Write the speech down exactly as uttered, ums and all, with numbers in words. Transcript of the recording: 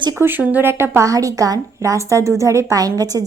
খুব সুন্দর একটা পাহাড়ি গান, রাস্তার দুধারে পাইন গাছের।